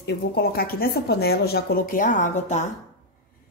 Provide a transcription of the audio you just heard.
Eu vou colocar aqui nessa panela, eu já coloquei a água, tá?